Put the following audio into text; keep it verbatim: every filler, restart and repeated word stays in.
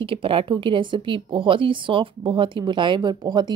के पराठों की रेसिपी बहुत ही सॉफ्ट, बहुत ही मुलायम और बहुत ही।